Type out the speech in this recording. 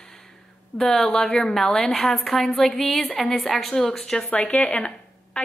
The Love Your Melon has kinds like these, and this actually looks just like it, and I